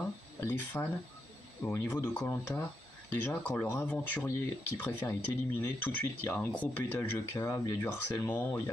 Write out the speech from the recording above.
Les fans, au niveau de Koh-Lanta, déjà quand leur aventurier qui préfère est éliminé, tout de suite il y a un gros pétage de câble, il y a du harcèlement, il y